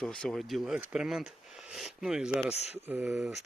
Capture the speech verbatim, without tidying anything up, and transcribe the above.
Того всього діла експеримент. Ну і зараз е,